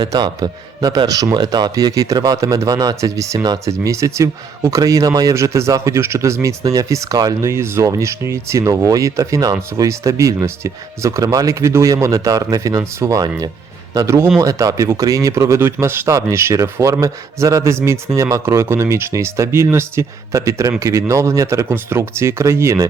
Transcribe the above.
Етапи. На першому етапі, який триватиме 12-18 місяців, Україна має вжити заходів щодо зміцнення фіскальної, зовнішньої, цінової та фінансової стабільності, зокрема ліквідує монетарне фінансування. На другому етапі в Україні проведуть масштабніші реформи заради зміцнення макроекономічної стабільності та підтримки відновлення та реконструкції країни.